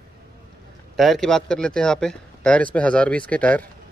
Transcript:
Tyre की बात कर लेते हैं यहाँ पे। टायर इसमें 1020 के टायर।